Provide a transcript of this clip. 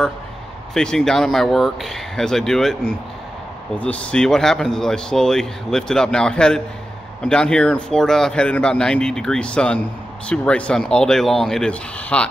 Facing down at my work as I do it, and we'll just see what happens as I slowly lift it up. Now I've had it, I'm down here in Florida, I've had it in about 90-degree sun, super bright sun all day long. It is hot.